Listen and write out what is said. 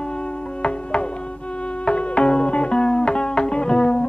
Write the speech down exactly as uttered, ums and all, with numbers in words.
(no speech)